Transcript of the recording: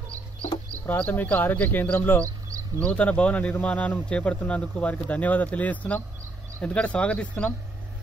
ప్రాథమిక ఆరోగ్య కేంద్రంలో నూతన భవన నిర్మాణాన్ని చేపడుతున్నందుకు వారికి ధన్యవాదాలు తెలియజేస్తున్నాం. ఎందుకంటే స్వాగతిస్తున్నాం.